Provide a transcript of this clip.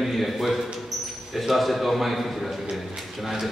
Y después eso hace todo más difícil, así que yo.